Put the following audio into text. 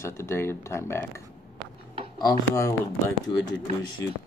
Set the date and time back. Also, I would like to introduce you.